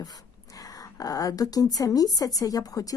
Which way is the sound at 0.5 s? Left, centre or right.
Left.